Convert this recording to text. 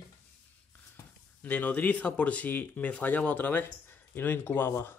De nodriza por si me fallaba otra vez y no incubaba.